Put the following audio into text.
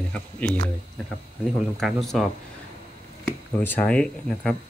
นะครับ E เลยนะครับ อันนี้ผมทำการทดสอบ โดยใช้นะครับ